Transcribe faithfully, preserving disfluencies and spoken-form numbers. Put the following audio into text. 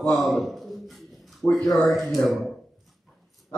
Father, which art in heaven.